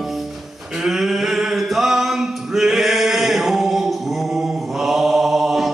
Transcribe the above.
Est entré au couvent.